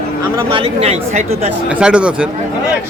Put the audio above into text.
আমরা মালিক নাই, সাইটত আছি। সাইডে আছেন।